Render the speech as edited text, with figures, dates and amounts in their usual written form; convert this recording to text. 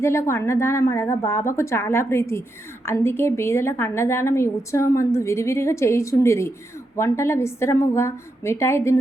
బీదలకు అన్నదానమనగా బాబాకు చాలా ప్రీతి. అందుకే బీదలకు అన్నదానము ఈ ఉత్సవమందు విరివిరిగా చేయుచుండిరి. వంటల విస్తారముగా మిఠాయి.